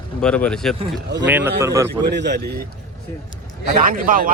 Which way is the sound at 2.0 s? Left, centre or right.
Right.